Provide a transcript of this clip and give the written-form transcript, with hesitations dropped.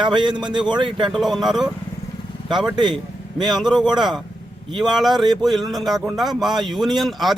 58 మంది కూడా ఈ టెంట్లో ఉన్నారు. కాబట్టి మేమందరూ కూడా ఇవాళ రేపు ఎల్లుండి కాకుండా మా యూనియన్.